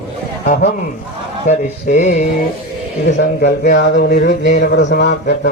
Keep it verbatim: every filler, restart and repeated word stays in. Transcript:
అహం కరిష్యే. ఇది సంకల్ప్యాదౌ నిర్విఘ్నేన పరసమాప్యర్థం.